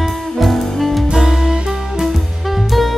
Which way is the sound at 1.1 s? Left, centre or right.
Centre.